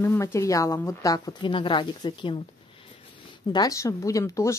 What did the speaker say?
Материалом. Вот так вот виноградик закинут. Дальше будем тоже.